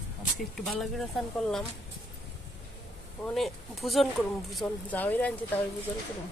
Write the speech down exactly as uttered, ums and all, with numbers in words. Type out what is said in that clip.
আজকে একটু ভালো করে স্নান করলাম, মানে ভোজন করুম, ভোজন যাওয়াই রাঁধছি তাও ভোজন করুম।